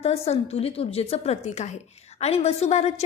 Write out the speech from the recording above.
संतुलित ऊर्जेचं प्रतीक आहे. आणि वसुबारसच्या.